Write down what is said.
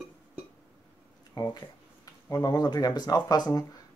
Okay. Und man muss natürlich ein bisschen aufpassen.